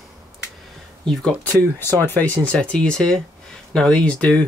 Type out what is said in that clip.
You've got two side-facing settees here. Now these do